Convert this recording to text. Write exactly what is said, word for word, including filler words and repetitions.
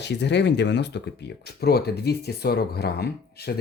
шість гривень дев'яносто копійок. Шпроти двісті сорок грам.